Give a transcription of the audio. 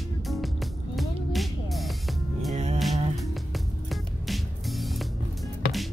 And we're here. Yeah.